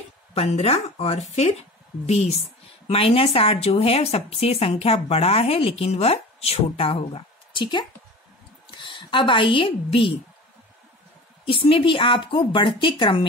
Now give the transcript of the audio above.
15 और फिर 20। -8 जो है सबसे संख्या बड़ा है लेकिन वह छोटा होगा। ठीक है, अब आइए बी, इसमें भी आपको बढ़ते क्रम में।